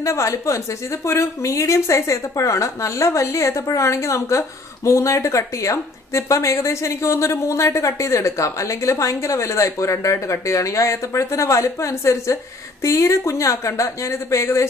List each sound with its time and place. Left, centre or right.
0.0 s speech: left